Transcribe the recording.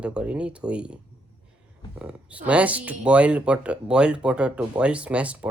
পারিনি তো ওই smashed boiled potato, boiled smashed.